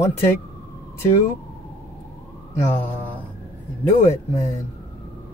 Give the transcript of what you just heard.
One tick, two. Ah, you knew it, man.